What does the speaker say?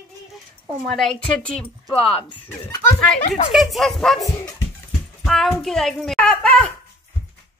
Hun må da ikke tage din bamse. Nej, du skal ikke tage bamse. Ej, hun gider ikke mere. Papa.